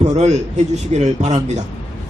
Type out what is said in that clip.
를 해주시기를 바랍니다.